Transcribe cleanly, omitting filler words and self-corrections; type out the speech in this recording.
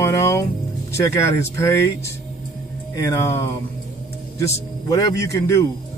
On, check out his page, and just whatever you can do.